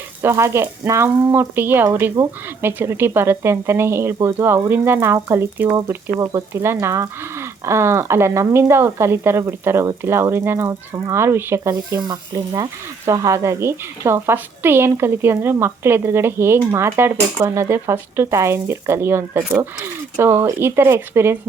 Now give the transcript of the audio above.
So ಹಾಗೆ ನಮ್ಮೊಟ್ಟಿಗೆ ಅವರಿಗೂ ಮೆಚುರಿಟಿ ಬರುತ್ತೆ ಅಂತಲೇ ಹೇಳ್ಬೋದು. ಅವರಿಂದ ನಾವು ಕಲಿತೀವೋ ಬಿಡ್ತೀವೋ ಗೊತ್ತಿಲ್ಲ, ಅಲ್ಲ, ನಮ್ಮಿಂದ ಅವ್ರು ಕಲಿತಾರೋ ಬಿಡ್ತಾರೋ ಗೊತ್ತಿಲ್ಲ, ಅವರಿಂದ ನಾವು ಸುಮಾರು ವಿಷಯ ಕಲಿತೀವಿ ಮಕ್ಕಳಿಂದ. ಸೊ ಹಾಗಾಗಿ ಫಸ್ಟ್ ಏನು ಕಲಿತೀವಿ ಅಂದರೆ, ಮಕ್ಳ ಎದುರುಗಡೆ ಹೇಗೆ ಮಾತಾಡಬೇಕು ಅನ್ನೋದೇ ಫಸ್ಟು ತಾಯಂದಿರು ಕಲಿಯುವಂಥದ್ದು. ಸೊ ಈ ಥರ ಎಕ್ಸ್ಪೀರಿಯೆನ್ಸ್.